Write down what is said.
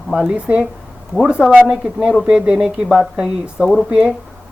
माली से। घुड़सवार ने कितने रुपए देने की बात कही? 100 रुपये।